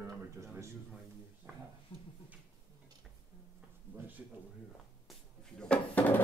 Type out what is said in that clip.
Remember, just listen. Use my ears. I'm going to sit over here, if you don't mind.